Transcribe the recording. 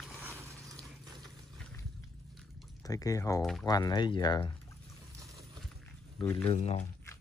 Thấy cái hồ của anh ấy giờ nuôi lươn ngon.